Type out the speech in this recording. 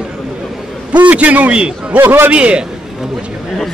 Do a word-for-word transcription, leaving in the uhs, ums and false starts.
Путінові во главі.